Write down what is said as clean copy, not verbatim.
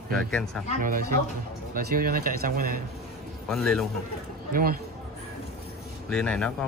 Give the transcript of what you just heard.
Rồi cancel. Rồi đợi xíu cho nó chạy xong cái này. Có lia luôn hả? Đúng không? Lia này nó có.